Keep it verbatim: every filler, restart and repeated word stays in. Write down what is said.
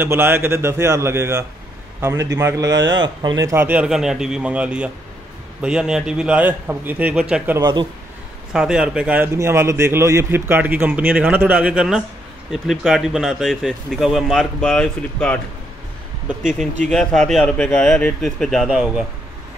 बुलाया, कहते दस हज़ार लगेगा। हमने दिमाग लगाया, हमने सात हज़ार का नया टीवी मंगा लिया। भैया नया टीवी लाए, अब इसे एक बार चेक करवा दूँ। सात हज़ार रुपये का आया। दुनिया वालों देख लो, ये फ्लिपकार्ट की कंपनी है, दिखाना थोड़ा आगे करना, ये फ्लिपकार्ट ही बनाता है इसे। लिखा हुआ है मार्क बाय फ्लिपकार्ट। बत्तीस इंची का है, सात हज़ार रुपये का आया। रेट तो इस पर ज़्यादा होगा।